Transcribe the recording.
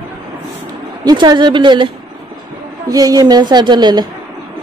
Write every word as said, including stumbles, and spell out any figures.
ये चार्जर भी ले ले, ये ये मेरा चार्जर ले ले।